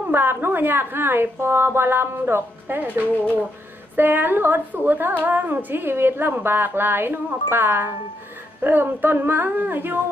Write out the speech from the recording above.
บากน้อยากหายพอบ่ลำดอกแต่ดู แสนอดสู่ทางชีวิตลำบากหลายนอปาง เริ่มต้นมาอยู่